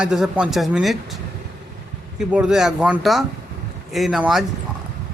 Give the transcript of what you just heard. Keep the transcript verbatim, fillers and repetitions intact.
দশে পঞ্চাশ মিনিট কি বড় এক ঘন্টা এই নামাজ।